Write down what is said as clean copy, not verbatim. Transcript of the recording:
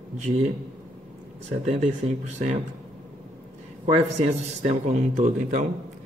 De 75%. Qual é a eficiência do sistema como um todo? Então,